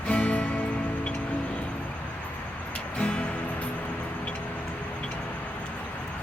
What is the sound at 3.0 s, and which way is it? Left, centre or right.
Music, left.